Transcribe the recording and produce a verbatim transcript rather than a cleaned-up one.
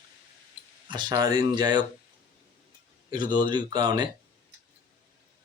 আর সারাদিন যাই হোক একটু দৌড়াদৌড়ির কারণে।